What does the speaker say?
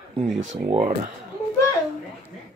Let me get some water.